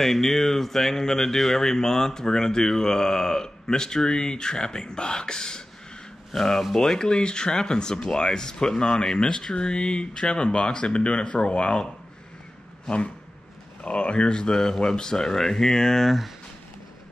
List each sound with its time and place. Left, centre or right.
0.0 s speech: centre; by 11.8 s left
13.8 s speech: left; by 16.1 s centre